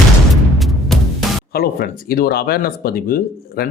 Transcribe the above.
Hello friends, இது ஒரு awareness பதிவு.